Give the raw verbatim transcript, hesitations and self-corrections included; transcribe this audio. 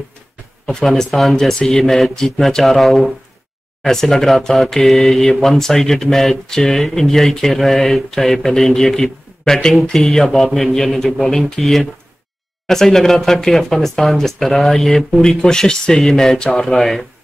अफ़गानिस्तान जैसे ये मैच जीतना चाह रहा हो, ऐसे लग रहा था कि ये one sided match India ही खेल रहा है, चाहे पहले इंडिया की बैटिंग थी या बाद में इंडिया ने जो बॉलिंग की है। ऐसा ही लग रहा था कि अफ़गानिस्तान जिस तरह ये पूरी कोशिश से ये मैच हार रहा है।